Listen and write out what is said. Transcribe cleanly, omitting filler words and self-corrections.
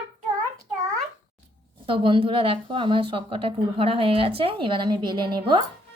তো বন্ধুরা দেখো, আমার সব কটা পুর ভরা হয়ে গেছে। এবার আমি বেলে নেব।